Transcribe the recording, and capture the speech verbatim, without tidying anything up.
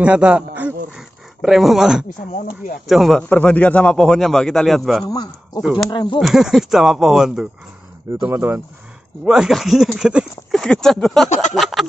Ternyata Rembo malah bisa mono ya. Coba perbandingan sama pohonnya, Mbak. Kita lihat, Mbak. Sama. Oh, gedean Rembo. Sama pohon tuh. Tuh, teman-teman. Wah, kakinya gede, kekecan banget.